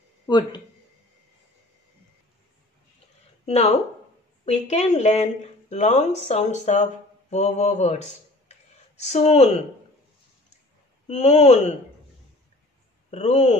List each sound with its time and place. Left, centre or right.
0.3 s speech: centre
3.4 s speech: left
11.1 s speech: left
13.1 s speech: left